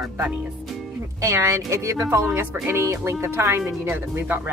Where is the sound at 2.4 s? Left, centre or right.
Right.